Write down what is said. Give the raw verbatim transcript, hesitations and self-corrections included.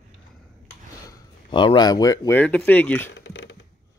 All right, where, where are the figures?